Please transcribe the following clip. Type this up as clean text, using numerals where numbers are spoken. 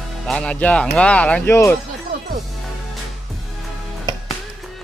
Tahan aja, enggak, lanjut. Terus.